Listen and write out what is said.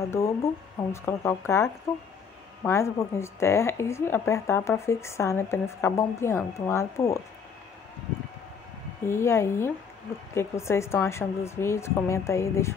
Adubo, vamos colocar o cacto, mais um pouquinho de terra e apertar para fixar, né? Para não ficar bombeando de um lado pro outro. E aí, o que que vocês estão achando dos vídeos? Comenta aí, deixa.